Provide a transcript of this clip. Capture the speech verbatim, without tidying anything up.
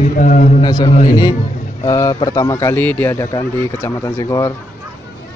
Guru nasional ini uh, pertama kali diadakan di Kecamatan Singkor.